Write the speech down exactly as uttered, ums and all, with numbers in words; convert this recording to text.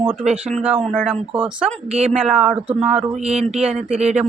Motivation గా ఉండడం కోసం గేమ్ ఎలా ఆడుతున్నారు, ఏంటి అని తెలియడం.